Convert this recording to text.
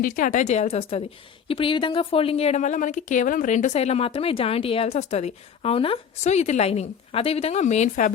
రెండింటికి అటాచ్ చేయాల్సి వస్తుంది. ఇప్పుడు ఈ విధంగా ఫోల్డింగ్ చేయడం వల్ల మనకి కేవలం రెండు సైడ్ల మాత్రమే జాయింట్ చేయాల్సి వస్తుంది, అవునా? సో ఇది లైనింగ్. అదేవిధంగా మెయిన్ ఫ్యాబ్రిక్.